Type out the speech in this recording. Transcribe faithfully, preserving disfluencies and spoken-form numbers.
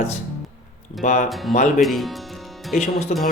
বা মালবেরি এই সমস্ত ধরনের।